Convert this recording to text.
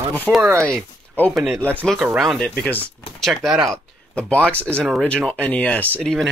Before I open it, let's look around it, because check that out. The box is an original NES. It even